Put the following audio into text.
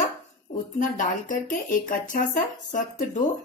उतना डाल करके एक अच्छा सा सख्त डो।